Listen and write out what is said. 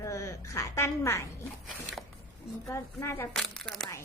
ขาตั้งใหม่ อันนี้ก็น่าจะเป็นตัวใหม่